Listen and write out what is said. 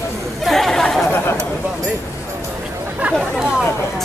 What about me?